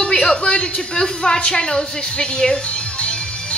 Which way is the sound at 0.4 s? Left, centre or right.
Left.